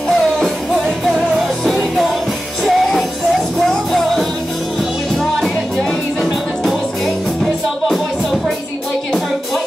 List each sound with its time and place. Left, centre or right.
0.4 s music: centre
6.2 s music: centre